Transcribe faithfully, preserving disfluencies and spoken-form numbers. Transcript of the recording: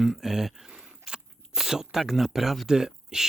Co tak naprawdę